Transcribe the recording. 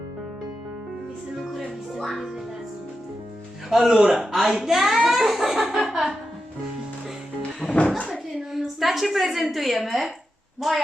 Non mi sono ancora vista, non mi svela niente. Allora, hai No, perché non Tak się prezentujemy. Moja.